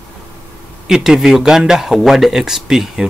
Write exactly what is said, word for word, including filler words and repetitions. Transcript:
E T V Uganda, Word X P.